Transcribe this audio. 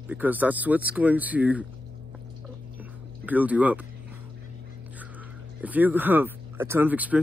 Because that's what's going to build you up. If you have a ton of experience